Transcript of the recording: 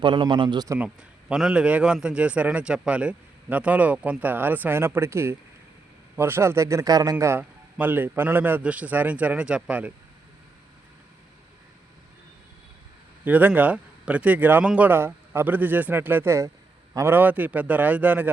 పనులు మనం చూస్తున్నాం. పనుల్ని వేగవంతం చేశారనే చెప్పాలి. గతంలో కొంత ఆలస్యం అయినప్పటికీ వర్షాలు తగ్గిన కారణంగా మళ్ళీ పనుల మీద దృష్టి సారించారని చెప్పాలి. ఈ విధంగా ప్రతి గ్రామం కూడా అభివృద్ధి చేసినట్లయితే అమరావతి పెద్ద రాజధానిగా.